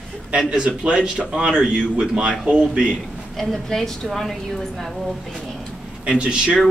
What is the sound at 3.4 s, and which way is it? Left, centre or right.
A woman's voice, centre.